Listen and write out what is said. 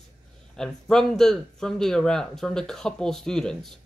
And from the couple students.